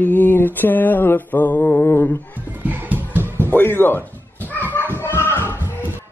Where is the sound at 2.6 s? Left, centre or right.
Right.